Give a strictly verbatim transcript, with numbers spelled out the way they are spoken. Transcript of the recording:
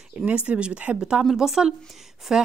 الناس اللي مش بتحب طعم البصل.